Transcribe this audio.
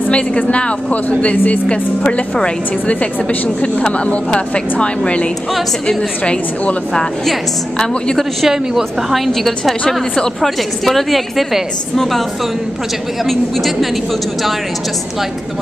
It's amazing because now, of course, with this, it's just proliferating, so this exhibition couldn't come at a more perfect time, really, to illustrate all of that. Yes. And what you've got to show me what's behind you. You've got to show me this little project. What are the exhibits? Mobile phone project. I mean, we did many photo diaries, just like the